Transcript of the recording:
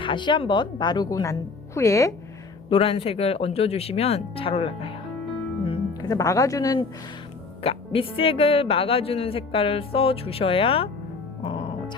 다시 한번 마르고 난 후에 노란색을 얹어주시면 잘 올라가요. 그래서 막아주는, 그러니까 밑색을 막아주는 색깔을 써주셔야.